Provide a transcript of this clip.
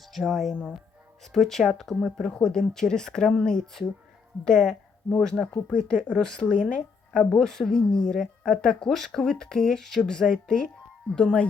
В'їжджаємо. Спочатку ми проходимо через крамницю, де можна купити рослини або сувеніри, а також квитки, щоб зайти до маєтку.